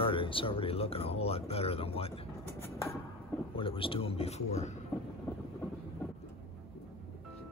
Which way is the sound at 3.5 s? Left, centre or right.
Centre.